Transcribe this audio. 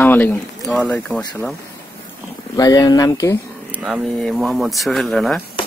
আসসালামু আলাইকুম। ওয়ালাইকুম আসসালাম। ভাইজানের নাম কি? আমি মোহাম্মদ সোহেল রানা।